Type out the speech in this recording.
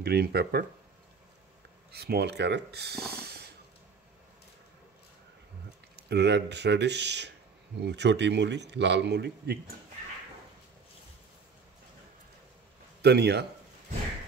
Green pepper, small carrots, red radish, چھوٹی مولی، لال مولی اک، دھنیا۔